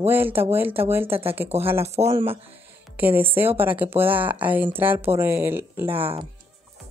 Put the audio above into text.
Vuelta, vuelta, vuelta hasta que coja la forma que deseo para que pueda entrar por la.